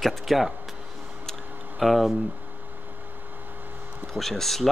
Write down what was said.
4K. Prochain slide.